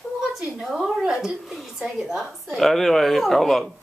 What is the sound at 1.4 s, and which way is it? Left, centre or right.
A woman's voice, centre.